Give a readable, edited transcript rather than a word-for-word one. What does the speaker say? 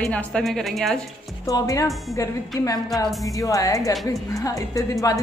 नाश्ता में करेंगे आज। तो अभी ना गर्वित की मैम का वीडियो आया है, गर्वित ना इतने दिन बाद।